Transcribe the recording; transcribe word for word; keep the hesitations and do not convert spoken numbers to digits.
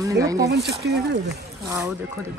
देखो पवन चक्की देख रहे हो? हाँ वो देखो देखो।